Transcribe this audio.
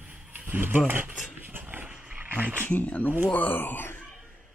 But I can. Whoa.